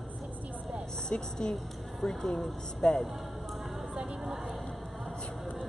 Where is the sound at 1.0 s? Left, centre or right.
Left.